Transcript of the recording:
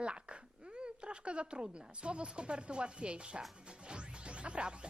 Lak. Troszkę za trudne. Słowo z koperty łatwiejsze. Naprawdę.